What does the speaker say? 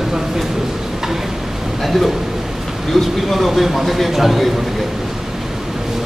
Angelo, Pius පිළිබඳ ඔබේ මතකය මොන වගේ මතකයක්ද?